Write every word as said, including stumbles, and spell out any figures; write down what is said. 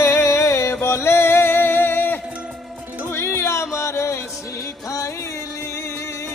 বলে তুই আমারে শিখাইলি।